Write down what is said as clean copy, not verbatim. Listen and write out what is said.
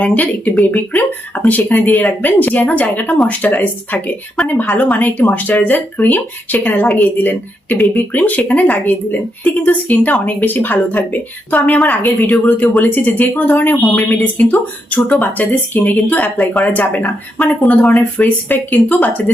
ব্র্যান্ডের একটি baby cream আপনি সেখানে দিয়ে রাখবেন, যেন জায়গাটা ময়শ্চারাইজ থাকে। মানে ভালো মানে একটি ময়শ্চারাইজার ক্রিম সেখানে লাগিয়ে দিলেন, একটি বেবি ক্রিম সেখানে লাগিয়ে দিলেন, এতে কিন্তু স্কিনটা অনেক বেশি ভালো থাকবে। তো আমি আমার আগের ভিডিওগুলোতেও বলেছি যে যে কোনো ধরনের হোম রেমেডিস কিন্তু ছোট বাচ্চাদের স্কিনে কিন্তু অ্যাপ্লাই করা যাবে না, মানে কোনো ধরনের ফেস প্যাক কিন্তু বাচ্চাদের